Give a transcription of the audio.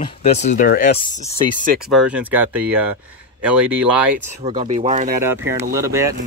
This is their SC6 version. It's got the LED lights. We're going to be wiring that up here in a little bit and